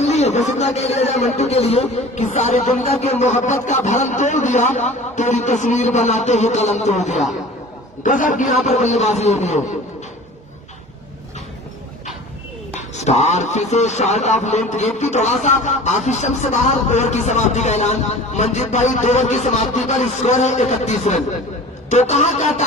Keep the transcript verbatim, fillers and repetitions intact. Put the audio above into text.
लिए बस इतना कह लिया जाए मंटू के लिए कि सारे दुनिया के मोहब्बत का भरम तोड़ दिया, तेरी तस्वीर बनाते ही कलम तोड़ दिया। गजब की यहाँ पर बल्लेबाजी होती है। स्टार फिर से short of length गेंद की थोड़ा सा ऑफ स्टंप से बाहर। ओवर की समाप्ति का ऐलान। मंजीत भाई, दो ओवर की समाप्ति पर स्कोर है इकतीस रन। तो कहा क्या?